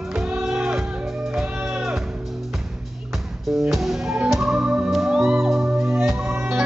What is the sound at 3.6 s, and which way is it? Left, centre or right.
Music, centre.